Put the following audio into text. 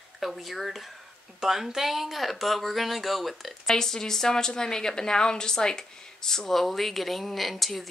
A weird bun thing, but we're gonna go with it. I used to do so much with my makeup, but now I'm just like slowly getting into